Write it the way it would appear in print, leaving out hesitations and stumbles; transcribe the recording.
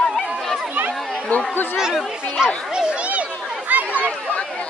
60ルピー。